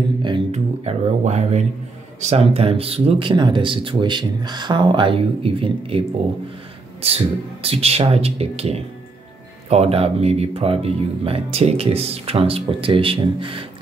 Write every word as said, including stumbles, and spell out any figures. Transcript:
And do a rewiring. Sometimes looking at the situation, how are you even able to, to charge again? Or that maybe probably you might take is transportation.